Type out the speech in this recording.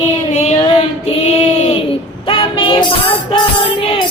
વિનંતી, તમે ભક્તોને.